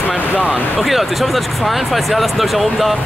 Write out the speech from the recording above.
Mein Plan. Okay Leute, ich hoffe, es hat euch gefallen. Falls ja, lasst ein Daumen nach oben da.